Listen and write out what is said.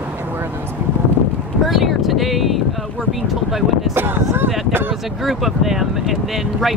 And where are those people? Earlier today, we're being told by witnesses that there was a group of them, and then right